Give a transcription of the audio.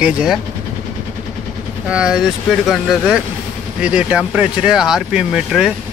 Gauge. இது speed கண்டது, இது temperature, RPM metre.